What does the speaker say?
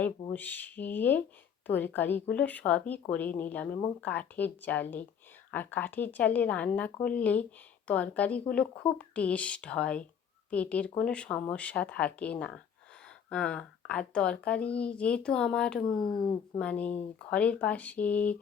বসিয়ে তরকারিগুলো সবই করে নিলাম এবং কাঠের জালে। আর কাঠের জালে রান্না করলে তরকারিগুলো খুব টেস্ট হয়, পেটের কোনো সমস্যা থাকে না। আর তরকারি যেহেতু আমার মানে ঘরের পাশে।